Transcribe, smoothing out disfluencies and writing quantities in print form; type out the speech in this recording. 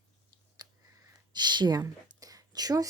Ще. Щось.